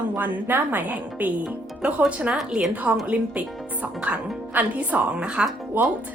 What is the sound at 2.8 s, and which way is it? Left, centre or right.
Speech, right.